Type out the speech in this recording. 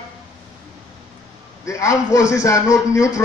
The armed forces are not neutral.